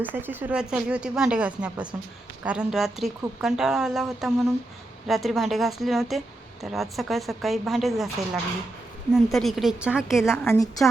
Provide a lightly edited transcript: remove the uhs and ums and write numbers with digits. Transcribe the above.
दिवसाची सुरुवात झाली होती भांडे घासण्यापासून, कारण रात्री खूप कंटाळा आला होता म्हणून रात्री भांडे घासले नव्हते. तर आज सकाळी सकाळी भांडेच घासायला लागली. नंतर इकडे चहा केला आणि चहा.